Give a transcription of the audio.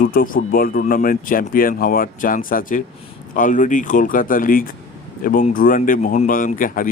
দুটো football tournament champion হওয়ার chance আছে। অলরেডি কলকাতা লিগ এবং ডুরান্ডে মোহনবাগানকে হারিয়ে।